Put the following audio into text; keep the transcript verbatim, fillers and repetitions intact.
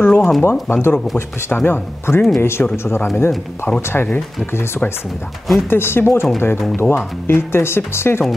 로 한번 만들어 보고 싶으시다면 brewing ratio를 조절하면 바로 차이를 느끼실 수가 있습니다. 일 대 십오 정도의 농도와 일 대 십칠 정도.